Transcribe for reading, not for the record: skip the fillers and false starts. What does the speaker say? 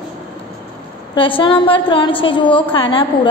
પ્રશ્ન નંબર 3 છે, જુઓ, ખાના પૂરા.